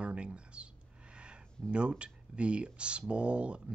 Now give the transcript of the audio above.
Learning this. Note the small